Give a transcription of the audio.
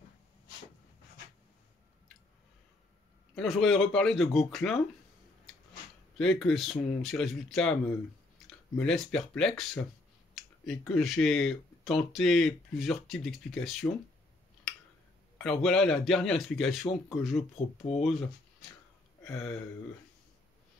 Alors je voudrais reparler de Gauquelin. Vous savez que ses résultats me laissent perplexe et que j'ai tenté plusieurs types d'explications. Alors voilà la dernière explication que je propose.